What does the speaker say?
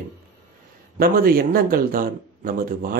நமது எண்ணங்கள் தான் நமது.